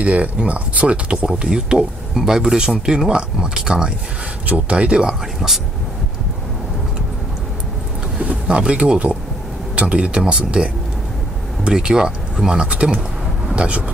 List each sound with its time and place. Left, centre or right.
0.0 s speech: right
1.2 s speech: centre
4.5 s speech: right
8.2 s speech: right
13.6 s speech: right